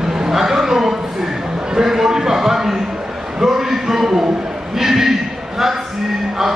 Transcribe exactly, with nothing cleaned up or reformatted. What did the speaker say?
I don't know what to say. Pé mo rí bàbá mi lórí ìjókòó níbí láti.